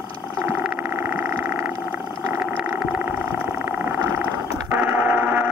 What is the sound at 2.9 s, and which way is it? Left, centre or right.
Vehicle, right.